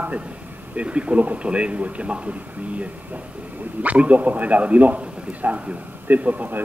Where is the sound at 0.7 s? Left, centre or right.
Right.